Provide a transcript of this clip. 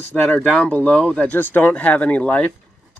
That are down below that just don't have any life.